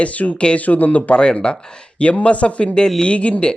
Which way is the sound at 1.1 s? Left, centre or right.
Left.